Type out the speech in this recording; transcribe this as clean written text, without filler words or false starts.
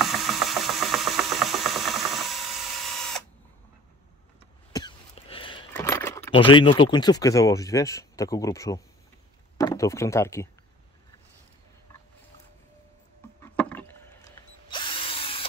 Może inną tą końcówkę założyć, wiesz? Taką grubszą. Tą wkrętarki.